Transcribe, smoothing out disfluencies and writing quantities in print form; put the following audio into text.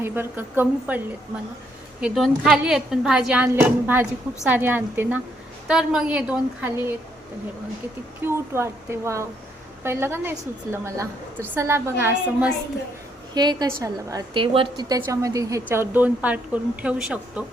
बरं का, कमी पडलेत मला. हे दोन खाली आहेत, पण भाजी आणल्यावर मी भाजी खूप सारी आणते ना, तर मग हे दोन खाली आहेत. तर हे बघा किती क्यूट वाटते, वाव. पहिलं का नाही सुचलं मला. तर चला बघा असं मस्त. हे कशाला ते वरती त्याच्यामध्ये ह्याच्यावर दोन पार्ट करून ठेवू शकतो.